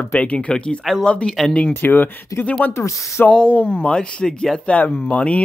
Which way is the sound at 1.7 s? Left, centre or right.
Left.